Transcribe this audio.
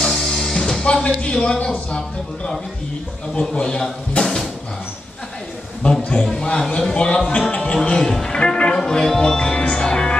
บ้านเลขที่193ถนนรามวิถีตำบลบ่อยางอำเภอสงขลา บ้านใคร มาเหมือนหมอลำเลย แรงพรเสียงอีสาน